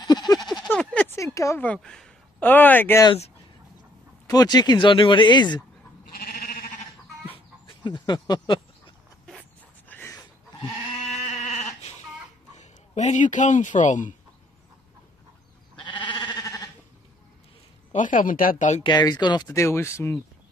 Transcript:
Where's it come from? All right, girls. Poor chickens wondering what it is. Where have you come from? I like how my dad don't care. He's gone off to deal with some